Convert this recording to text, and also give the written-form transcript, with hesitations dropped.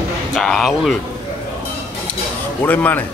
자, 오늘 오랜만에.